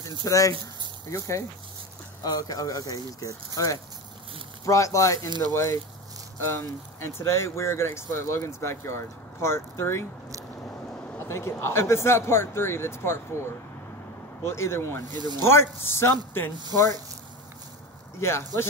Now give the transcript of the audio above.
And today, are you okay? Oh, okay, he's good. Okay, bright light in the way. And today we are going to explore Logan's backyard. Part 3. I think it. If it's not part 3, that's part 4. Well, either one. Part something. Part. Yeah. Let's